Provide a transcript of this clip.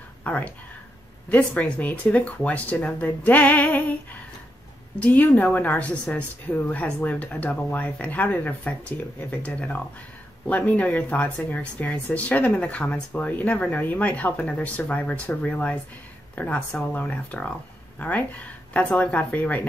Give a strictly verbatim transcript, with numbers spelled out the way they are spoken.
All right. This brings me to the question of the day. Do you know a narcissist who has lived a double life, and how did it affect you, if it did at all? Let me know your thoughts and your experiences. Share them in the comments below. You never know, you might help another survivor to realize they're not so alone after all. All right, that's all I've got for you right now.